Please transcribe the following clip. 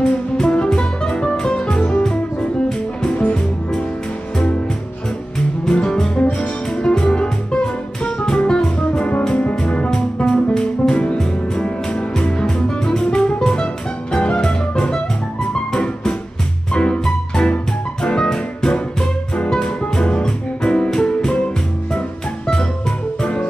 (no speech)